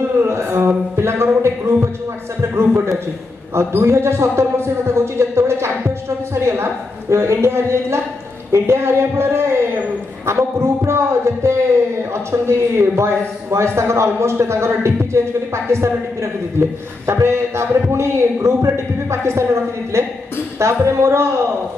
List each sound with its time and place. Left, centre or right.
0.2 s a man's voice: right